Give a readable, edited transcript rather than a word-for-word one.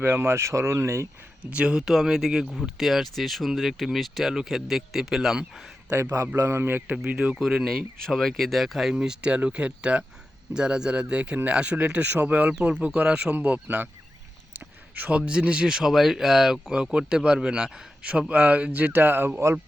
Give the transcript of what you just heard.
আমার স্মরণ নেই। যেহেতু আমি এদিকে ঘুরতে আসছি, সুন্দর একটি মিষ্টি আলু ক্ষেত দেখতে পেলাম, তাই ভাবলাম আমি একটা ভিডিও করে নেই, সবাইকে দেখাই মিষ্টি আলু ক্ষেতটা। যারা যারা দেখেন না, আসলে এটা সবাই অল্প অল্প করা সম্ভব না, সব জিনিসই সবাই করতে পারবে না। সব যেটা অল্প।